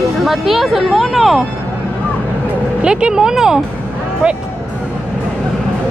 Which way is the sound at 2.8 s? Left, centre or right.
Centre.